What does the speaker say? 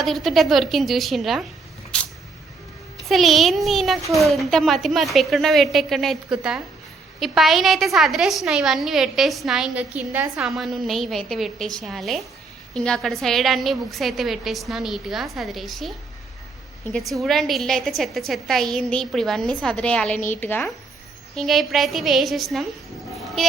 తిరుగుతుంటే దొరికింది చూసిండ్రా. అసలు ఏంది నాకు ఇంత మతి మరపు, ఎక్కడో పెట్టి ఎక్కడో ఎత్తుకుతా. ఈ పైన అయితే సదిరేసిన, ఇవన్నీ పెట్టేసిన. ఇంకా కింద సామాను ఉన్నాయి, ఇవైతే పెట్టేసేయాలి. ఇంకా అక్కడ సైడ్ అన్ని బుక్స్ అయితే పెట్టేసిన నీట్గా సదిరేసి. ఇంకా చూడండి ఇల్లు అయితే చెత్త చెత్త అయ్యింది. ఇప్పుడు ఇవన్నీ సదిరేయాలి నీట్గా. ఇంకా ఇప్పుడైతే ఇవి వేసేసినాం. ఇది.